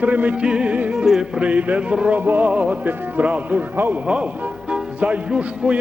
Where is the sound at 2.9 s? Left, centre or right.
Right.